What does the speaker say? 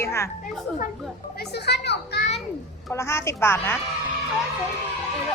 ค่ะ ไปซื้อขนมกัน คนละ50 บาทนะ